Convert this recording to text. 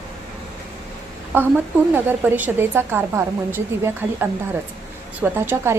अहमदपूर नगर परिषदेचा कारभार म्हणजे दिव्याखाली अंधारच. स्वतःच्या.